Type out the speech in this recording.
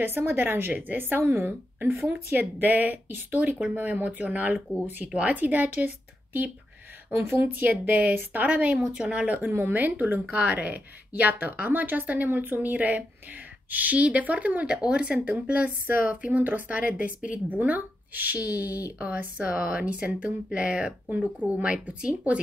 Să mă deranjeze sau nu, în funcție de istoricul meu emoțional cu situații de acest tip, în funcție de starea mea emoțională în momentul în care, iată, am această nemulțumire. Și de foarte multe ori se întâmplă să fim într-o stare de spirit bună și să ni se întâmple un lucru mai puțin pozitiv.